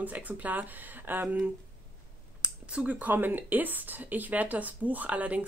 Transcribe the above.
Exemplar zugekommen ist. Ich werde das Buch allerdings